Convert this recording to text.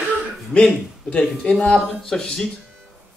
Min betekent inademen, zoals je ziet.